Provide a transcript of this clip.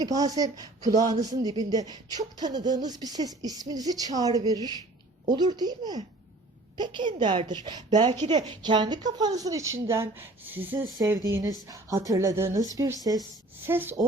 Bazen kulağınızın dibinde çok tanıdığınız bir ses isminizi çağrıverir. Olur değil mi? Pek enderdir. Belki de kendi kafanızın içinden sizin sevdiğiniz, hatırladığınız bir ses. Ses.